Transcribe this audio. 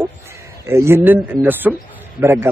ይህንን እነሱም በረጋ።